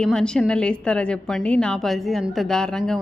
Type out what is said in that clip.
ఏ మనిషి అన్నా లేస్తారా చెప్పండి? నా పరిస్థితి అంత దారుణంగా.